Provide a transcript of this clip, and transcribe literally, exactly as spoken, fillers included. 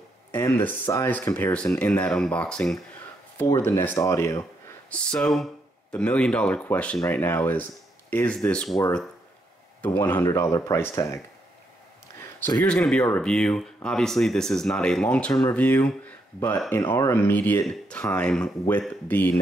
And the size comparison in that unboxing for the Nest Audio. So the million dollar question right now is, is this worth the one hundred dollar price tag? So here's gonna be our review. Obviously, this is not a long-term review, but in our immediate time with the